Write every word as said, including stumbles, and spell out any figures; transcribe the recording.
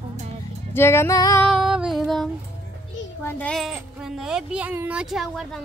Llega Navidad. Cuando es, cuando es bien noche, guardan.